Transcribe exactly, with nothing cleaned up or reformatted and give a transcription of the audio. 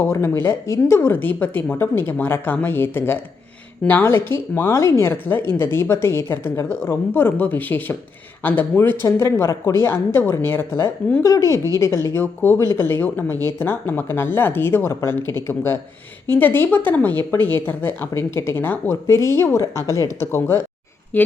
பௌர்ணமியில் இந்த ஒரு தீபத்தை மட்டும் நீங்கள் மறக்காமல் ஏற்றுங்க. நாளைக்கு மாலை நேரத்தில் இந்த தீபத்தை ஏற்றுறதுங்கிறது ரொம்ப ரொம்ப விசேஷம். அந்த முழு சந்திரன் வரக்கூடிய அந்த ஒரு நேரத்தில் உங்களுடைய வீடுகள்லையோ கோவில்கள்லையோ நம்ம ஏற்றுனா நமக்கு நல்ல அதீத ஒரு பலன் கிடைக்குங்க. இந்த தீபத்தை நம்ம எப்படி ஏற்றுறது அப்படின்னு கேட்டிங்கன்னா, ஒரு பெரிய ஒரு அகல் எடுத்துக்கோங்க.